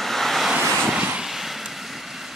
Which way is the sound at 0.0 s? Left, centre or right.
Centre.